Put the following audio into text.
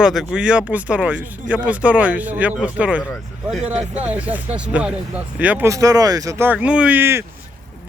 Братику, я постараюсь. Я постараюсь, я постараюсь. Валера знає, зараз кошмарять нас. Я постараюся. Так, ну і.